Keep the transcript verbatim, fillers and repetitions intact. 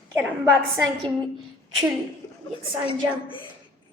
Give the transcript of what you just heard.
Kerem bak sanki kül sancan.